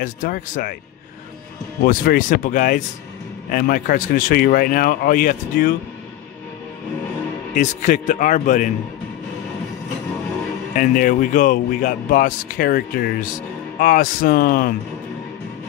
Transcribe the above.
As Darkseid? Well, it's very simple, guys, and MyCart's going to show you right now. All you have to do is click the R button, and there we go. We got boss characters. Awesome.